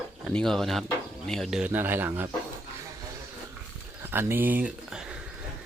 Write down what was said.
อันนี้ก็นะครับนี่ก็เดินหน้าถอยหลังครับ อันนี้